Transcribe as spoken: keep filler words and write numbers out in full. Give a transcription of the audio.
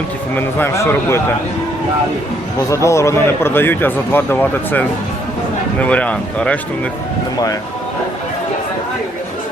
І ми не знаємо, що робити. Бо за долар вони не продають, а за два давати — це не варіант. А решту в них немає.